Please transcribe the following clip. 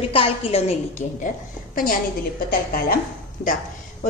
ഒരു 1/4 കിലോ നെല്ലിക്കയുണ്ട്. അപ്പം ഞാനിതിലിപ്പോൾ തൽക്കാലം ഇതാ.